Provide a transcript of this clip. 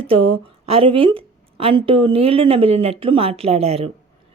తో అరవింద్ అంటూ నీళ్లు నమిలినట్లు మాట్లాడారు.